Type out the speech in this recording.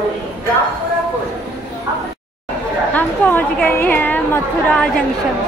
हम पहुंच गए हैं मथुरा जंक्शन।